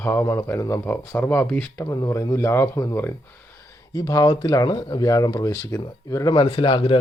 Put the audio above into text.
ഭാവമാണ് 11-ാം ഭാവം. സർവ്വ അഭീഷ്ടം എന്ന് പറയുന്നു, ലാഭം എന്ന് പറയുന്നു. ഈ ഭാവത്തിലാണ് വ്യാഴം പ്രവേശിക്കുന്നത്. ഇവരുടെ മനസ്സിലെ ആഗ്രഹ.